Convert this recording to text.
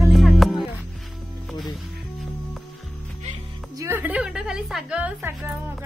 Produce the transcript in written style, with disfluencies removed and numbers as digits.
ଶାଗମୟ। ଯୁଆଡେ ମୁଣ୍ଡ ଖାଲି ଶାଗ ଆଉ ଶାଗ ଆଉ।